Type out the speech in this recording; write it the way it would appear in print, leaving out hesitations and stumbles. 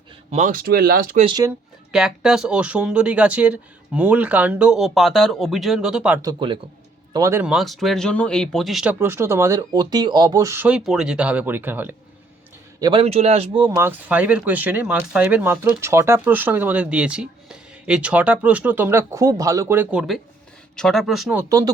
Marks 2 এর last question, cactus ও সুন্দরী গাছের মূল কাণ্ড ও পাতার অভিযোজনগত পার্থক্য লেখো। তোমাদের মার্কস 2 এর জন্য এই 25টা প্রশ্ন তোমাদের অতি অবশ্যই পড়ে যেতে হবে পরীক্ষার হলে। এবার আমি চলে আসবো মার্কস 5-এর কোয়েশ্চেনে। মার্কস 5-এর মাত্র 6টা প্রশ্ন আমি তোমাদের দিয়েছি। এই 6টা প্রশ্ন তোমরা খুব ভালো করে করবে। 6টা প্রশ্ন অত্যন্ত।